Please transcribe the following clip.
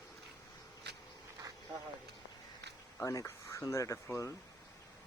অনেক সুন্দর একটা ফুল।